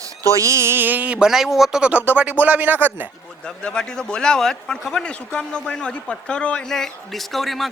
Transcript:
તો ઈ બનાવ્યું હોત તો ધબધબાટી બોલાવી નાખત ને. ધબધબાટી તો બોલાવત, પણ ખબર નહીં શું કામ ન બન્યું. હજી પથ્થરો એટલે ડિસ્કવરીમાં.